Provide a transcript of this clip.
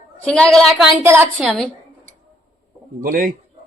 Singer গেলা আনতে লাগছি আমি। বলে।